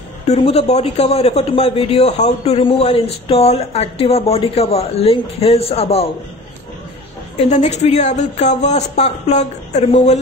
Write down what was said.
To remove the body cover, refer to my video how to remove and install Activa body cover. Link is above. In the next video, I will cover spark plug removal.